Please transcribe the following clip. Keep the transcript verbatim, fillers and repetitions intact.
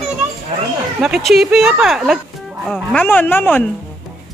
Makichipi ya pa. Lag oh, mamon, mamon.